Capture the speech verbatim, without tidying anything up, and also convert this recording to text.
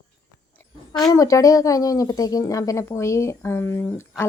അങ്ങനെ മുറ്റടിയൊക്കെ കഴിഞ്ഞ് കഴിഞ്ഞപ്പോഴത്തേക്കും ഞാൻ പിന്നെ പോയി.